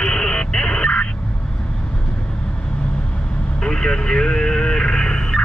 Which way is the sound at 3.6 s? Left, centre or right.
Left.